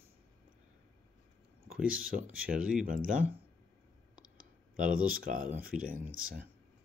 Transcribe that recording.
Questo ci arriva dalla Toscana, Firenze.